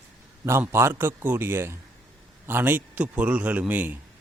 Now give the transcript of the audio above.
நாம் பார்க்கக்கூடிய அனைத்து பொருள்களுமே.